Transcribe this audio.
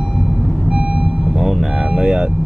Come on now, I know y'all.